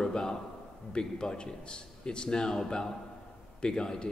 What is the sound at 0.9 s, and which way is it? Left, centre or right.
A man's voice, left.